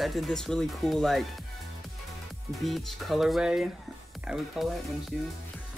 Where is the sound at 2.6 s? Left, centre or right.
Centre.